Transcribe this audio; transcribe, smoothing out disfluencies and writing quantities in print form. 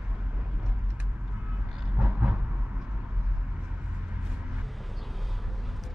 (no speech)